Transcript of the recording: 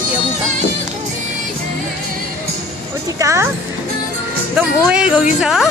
귀엽다. 어디가? 너 뭐해 거기서?